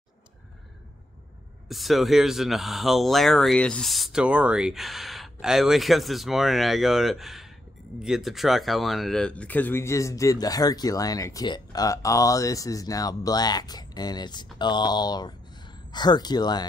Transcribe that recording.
So here's a hilarious story. I wake up this morning and I go to get the truck I wanted to, because we just did the Herculiner kit. All this is now black and it's all Herculine.